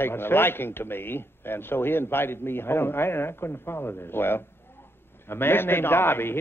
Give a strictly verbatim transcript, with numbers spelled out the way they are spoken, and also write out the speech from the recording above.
Taken a liking to me, and so he invited me home. I, don't, I, I couldn't follow this. Well, A man named Mister Dobby. Dobby.